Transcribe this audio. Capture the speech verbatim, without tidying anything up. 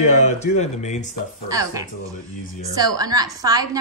Yeah, do that in the main stuff first. Okay. It's a little bit easier. So unwrap five.